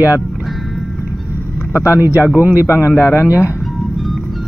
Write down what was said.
Lihat petani jagung di Pangandaran ya.